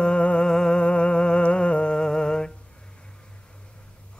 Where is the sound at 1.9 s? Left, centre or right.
Left.